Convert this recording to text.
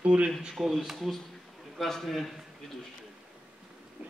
Школы искусств, прекрасные ведущие.